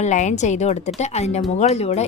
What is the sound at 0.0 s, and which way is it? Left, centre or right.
A woman's voice, left.